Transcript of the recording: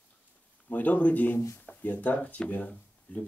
Мой добрый день, я так тебя люблю.